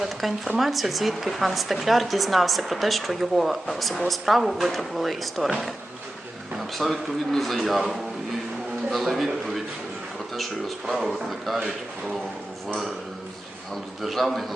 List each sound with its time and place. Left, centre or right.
0.0 s a woman's voice: centre
6.6 s a man's voice: centre
14.0 s a woman's voice: centre